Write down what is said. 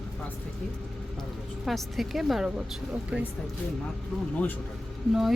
5 থেকে 12 বছর। 5 থেকে 12 বছর, ওকে। প্রাইস থাকবে মাত্র 900 টাকা। 9।